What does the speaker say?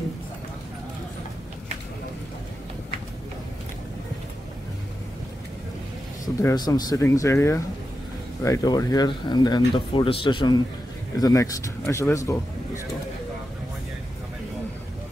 So there's some sittings area right over here, and then the food station is the next. Actually, let's go. Let's go.